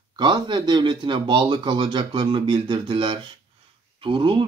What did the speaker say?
Gazne Devleti'ne bağlı kalacaklarını bildirdiler. Tuğrul.